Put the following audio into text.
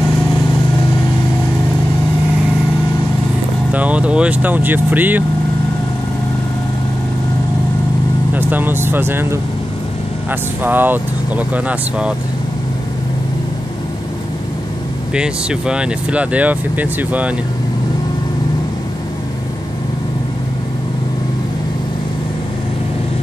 Então hoje está um dia frio. Nós estamos fazendo asfalto, colocando asfalto. Pensilvânia, Filadélfia, Pensilvânia.